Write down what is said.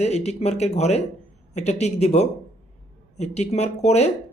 এই টিকমার্কের ঘরে একটা টিক দিব। এই টিকমার্ক করে।